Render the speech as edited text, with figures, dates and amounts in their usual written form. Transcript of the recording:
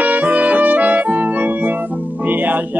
Viaja.